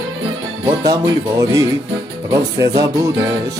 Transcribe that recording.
Бо там у Львові про все забудеш.